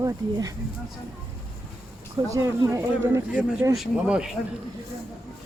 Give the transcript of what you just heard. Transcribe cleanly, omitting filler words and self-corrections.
Diye. Kocaeli'ne evlenip gitti. Ama.